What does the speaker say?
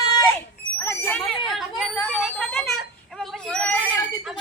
ઓલા 2 રૂપિયા નાખ્યા હતા ને, એમાં પછી ભગવાને.